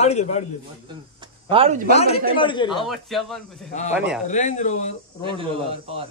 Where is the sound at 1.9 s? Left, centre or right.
Centre.